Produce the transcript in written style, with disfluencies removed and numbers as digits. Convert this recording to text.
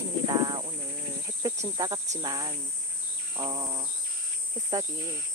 입니다. 오늘 햇볕은 따갑지만 햇살이.